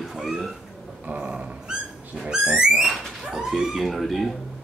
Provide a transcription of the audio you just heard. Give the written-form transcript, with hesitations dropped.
Fire. She very tense now. Okay, in already.